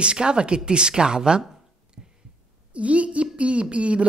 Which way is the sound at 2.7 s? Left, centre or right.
Right.